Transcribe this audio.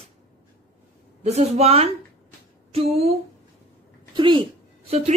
This is 1, 2, 3. So 3.